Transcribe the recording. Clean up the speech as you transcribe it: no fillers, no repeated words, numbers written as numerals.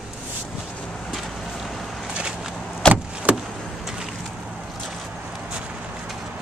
(no speech)